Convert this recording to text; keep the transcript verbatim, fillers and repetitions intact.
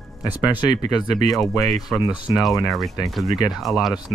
Especially because they'll be away from the snow and everything, because we get a lot of snow.